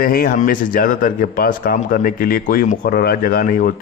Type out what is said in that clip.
हैं। हम में से ज़्यादातर के पास काम करने के लिए कोई मुकर्ररा जगह नहीं होती।